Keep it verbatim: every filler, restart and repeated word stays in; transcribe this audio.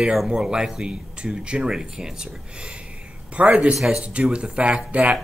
They are more likely to generate a cancer. Part of this has to do with the fact that